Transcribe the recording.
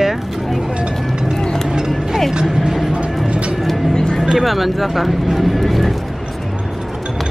Hey. Keba manzaka.